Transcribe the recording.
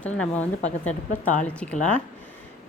நம்ம வந்து பக்கத்து அடுப்பில் தாளிச்சிக்கலாம்.